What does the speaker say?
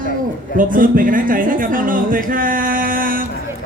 ปรบมือเป๋นก๋ำลังใจ๋หื้อกับน้องๆ ตวยครับ